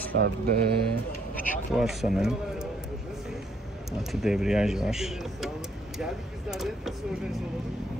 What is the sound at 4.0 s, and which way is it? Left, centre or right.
Speech, centre.